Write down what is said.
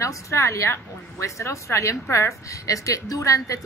Australia o en Western Australia, en Perth, es que durante tu